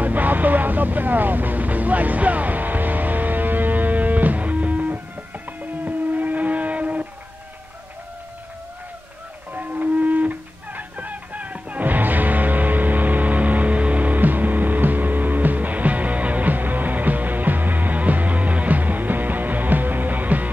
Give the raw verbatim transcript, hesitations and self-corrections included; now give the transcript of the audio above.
My mouth around the barrel. Let's go.